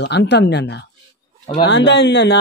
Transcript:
আনতাম না, না। আনতাম না, না।